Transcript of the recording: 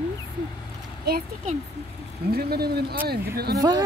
Erst die Gänse. Nimm mit dem einen, gib den anderen.